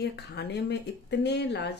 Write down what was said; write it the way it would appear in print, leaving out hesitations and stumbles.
ये खाने में इतने लाजवाब।